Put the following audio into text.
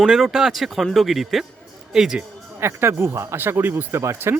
15টা আছে খণ্ডগিরিতে। এই যে একটা গুহা, আশা করি বুঝতে পারছেন।